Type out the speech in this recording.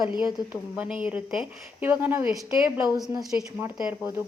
ಕಲಿಯೋದು ತುಂಬಾ ಇರುತ್ತೆ. ಇವಾಗ ನಾವು ಎಷ್ಟೇ ಬ್ಲೌಸ್ನ ಸ್ಟಿಚ್ ಮಾಡ್ತಾ ಇರ್ಬೋದು.